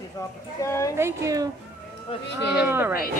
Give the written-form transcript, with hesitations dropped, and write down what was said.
Thank you. All right.